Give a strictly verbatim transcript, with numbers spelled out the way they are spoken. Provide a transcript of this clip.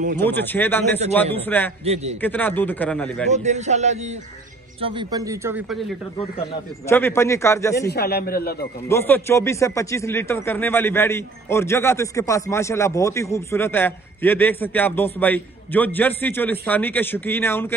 ਮੂੰਹ ਚ ਛੇ ਦੰਦ, ਸੂਆ दूसरा है। जी जी। कितना दूध करने वाली ਵੈੜੀ? दूध इंशाल्लाह जी चौबीस पच्चीस चौबीस पच्चीस लीटर दूध करना। चौबीस पच्चीस कर जैसी। इंशाल्लाह मेरे अल्लाह दा हुक्म। दोस्तों, चौबीस से पच्चीस लीटर करने वाली वैड़ी और जगह तो इसके पास माशाल्लाह बहुत ही खूबसूरत है। ये देख सकते हैं आप दोस्त भाई, जो जर्सी चोलिस्तानी के शौकीन है उनके।